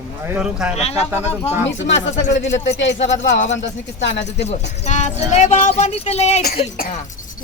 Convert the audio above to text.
करून खायला. मीच मासा सगळं दिलं तर त्या हिशोबात भावा बांधासनी किती आणायचं ते बघ. हा, लय भाव बंद इथं लय यायची. हा.